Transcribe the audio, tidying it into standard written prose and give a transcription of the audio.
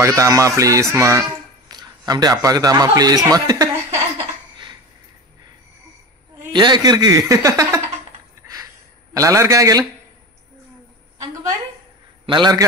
அப்பாவுக்கு தாமா ப்ளீஸ்மா. அப்படி அப்பாவுக்கு தாமா ப்ளீஸ்மா. ஏக்கு இருக்கு, நல்லா இருக்கா கேளு. அங்க பாரு, நல்லா இருக்கா?